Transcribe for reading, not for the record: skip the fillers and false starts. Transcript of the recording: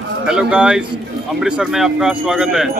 Hello guys, Amritsar में आपका स्वागत है।